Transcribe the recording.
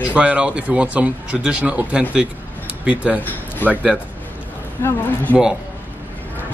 Try it out if you want some traditional, authentic pita like that. Wow.